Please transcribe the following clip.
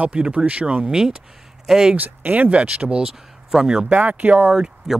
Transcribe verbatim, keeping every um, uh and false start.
Help you to produce your own meat, eggs, and vegetables from your backyard, your